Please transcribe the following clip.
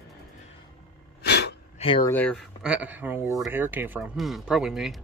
Hair there. I don't know where the hair came from. Probably me.